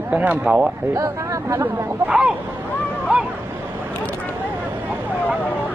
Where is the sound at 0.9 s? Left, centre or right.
Right.